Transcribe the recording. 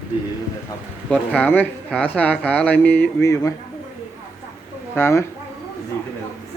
ดีขึ้นนะครับ ปวดขาไหมขาชาขาอะไรมีอยู่ไหม ชาไหม ดีขึ้นเลยครับ